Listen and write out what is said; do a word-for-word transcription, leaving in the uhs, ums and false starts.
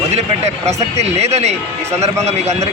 వదిలిపెట్టే ప్రసక్తి లేదని ఈ సందర్భంగా మీకు అందరికీ.